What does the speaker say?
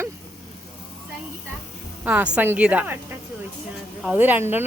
ആ, സംഗീത. അത് രണ്ടെണ്ണം.